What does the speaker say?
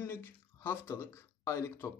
Günlük, haftalık, aylık toplam.